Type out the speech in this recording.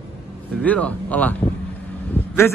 Vocês viram? Ó lá. Verde.